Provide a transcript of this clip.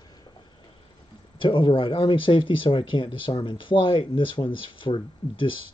To override arming safety so I can't disarm in flight. And this one's for